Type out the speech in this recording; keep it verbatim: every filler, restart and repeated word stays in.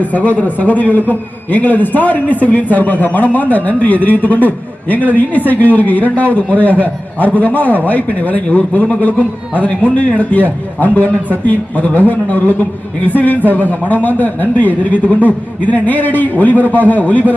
சகோதர சகோதரிகளுக்கும் எங்களது ஸ்டார் இன்னிசைகளின் சார்பாக மனமார்ந்த நன்றியை தெரிவித்துக் கொண்டு, எங்களது இன்னிசை குழுவிற்கு இரண்டாவது முறையாக அற்புதமாக வாய்ப்பினை வழங்கிய ஊர் பொதுமக்களுக்கும், அதனை முன்னிலை நடத்திய அன்பு அண்ணன் சத்தியன் மற்றும் ரகு அண்ணன் அவர்களுக்கும் எங்கள் இசைகளின் சார்பாக மனமார்ந்த நன்றியை தெரிவித்துக் கொண்டு, இதனை நேரடி ஒளிபரப்பாக ஒளிபரப்பு.